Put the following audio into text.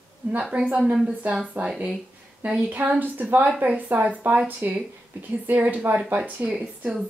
And that brings our numbers down slightly. Now you can just divide both sides by 2, because 0 divided by 2 is still